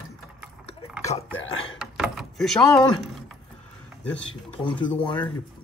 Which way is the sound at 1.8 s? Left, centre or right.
Centre.